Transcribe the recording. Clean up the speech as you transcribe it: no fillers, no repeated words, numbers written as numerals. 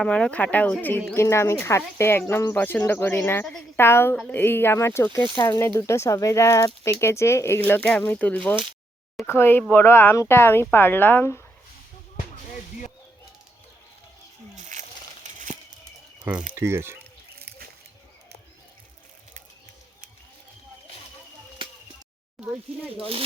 আমারও খাটা উচিত, কিন্তু আমি খাটতে একদম পছন্দ করি না। তাও এই আমার চোখের সামনে দুটো সবেদা পেকেছে, এগুলোকে আমি তুলবো। দেখো এই বড় আমটা আমি পারলাম। হ্যাঁ, ঠিক আছে।